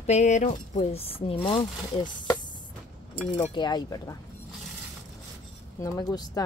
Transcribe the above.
Pero pues ni modo, es lo que hay, ¿verdad? No me gusta.